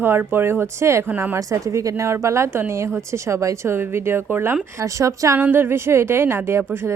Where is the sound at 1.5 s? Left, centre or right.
Right.